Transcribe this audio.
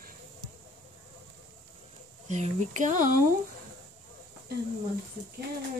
There we go. And once again,